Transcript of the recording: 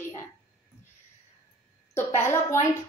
हैं। तो पहला पॉइंट।